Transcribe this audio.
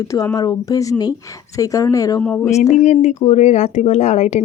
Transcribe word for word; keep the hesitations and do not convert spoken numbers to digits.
যেহেতু আমার অভ্যেস নেই, সেই কারণে এরম অবস্থা। মেহেন্দি মেহেন্দি করে রাত্রিবেলা আড়াইটে।